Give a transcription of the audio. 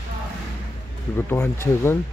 그리고 또 한 척은.